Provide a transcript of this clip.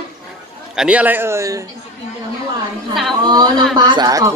อันนี้อะไรเอ่ย เมื่อวานค่ะอ๋อน้องบาส สา ออก